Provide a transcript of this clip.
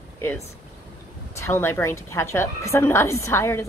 is tell my brain to catch up because I'm not as tired as